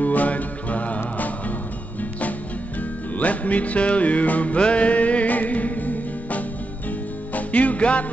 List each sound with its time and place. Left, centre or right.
0.0 s music: left
3.2 s music: left